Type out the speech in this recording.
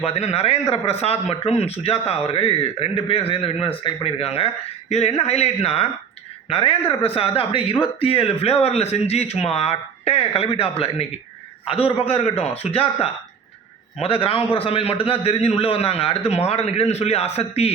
பார்த்தீங்கன்னா நரேந்திர பிரசாத் மற்றும் சுஜாதா அவர்கள் 2 பேர் சேர்ந்து வின் செலக்ட் பண்ணியிருக்காங்க. இதில் என்ன ஹைலைட்னா, நரேந்திர பிரசாத் அப்படியே 27 ஃப்ளேவரில் செஞ்சு சும்மா அட்டை கிளப்பிட்டாப்புல இன்னைக்கு. அது ஒரு பக்கம் இருக்கட்டும். சுஜாதா மொதல் கிராமப்புற சமையல் மட்டும்தான் தெரிஞ்சுன்னு உள்ளே வந்தாங்க. அடுத்து மாடர்ன் கிடன்னு சொல்லி அசத்தி.